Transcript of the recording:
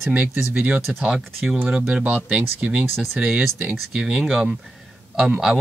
To make this video to talk to you a little bit about Thanksgiving, since today is Thanksgiving. I